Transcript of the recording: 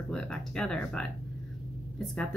Glue it back together, but it's got